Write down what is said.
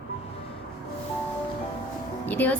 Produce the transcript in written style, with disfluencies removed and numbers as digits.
이래요.